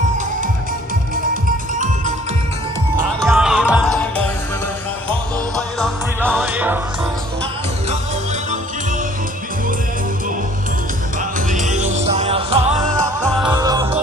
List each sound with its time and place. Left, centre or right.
1.3 s music: right
3.2 s music: centre
5.8 s music: centre
11.5 s music: right